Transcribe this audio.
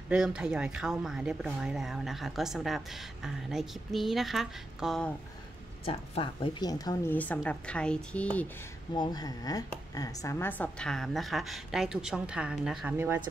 เริ่มทยอยเข้ามาเรียบร้อยแล้วนะคะ ก็สำหรับ ในคลิปนี้นะคะ ก็ จะฝากไว้เพียงเท่านี้สำหรับใครที่มองหา สามารถสอบถามนะคะ ได้ทุกช่องทางนะคะ ไม่ว่าจะ